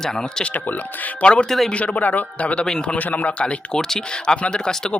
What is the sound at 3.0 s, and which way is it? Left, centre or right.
Speech, left.